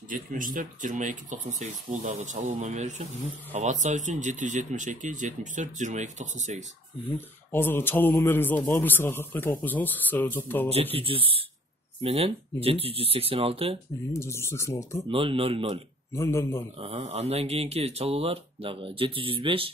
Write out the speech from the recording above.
74 22 98. Бул дагы чалуу номери үчүн. А WhatsApp үчүн 772 74 22 98. Азыркы чалуу номериңизди дагы бир сыйра кайталап койсоңуз, себеби жаттай албай. 700 менен 786. 786. 000. 000. Андан кийинки чалуулар дагы 705.